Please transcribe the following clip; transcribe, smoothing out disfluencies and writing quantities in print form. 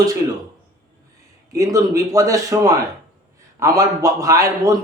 ছিল, কিন্তু বিপদের সময় আমার ভাইয়ের বোন।